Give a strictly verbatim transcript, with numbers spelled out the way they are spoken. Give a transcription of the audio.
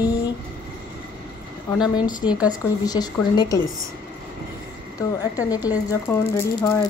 Ornaments নিয়ে কাজ করি, বিশেষ করে নেকলেস। তো একটা নেকলেস যখন রেডি হয়।